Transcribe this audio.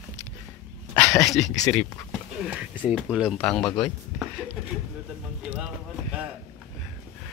Anjing geus ripuh. Geus ripuh leumpang bagoy.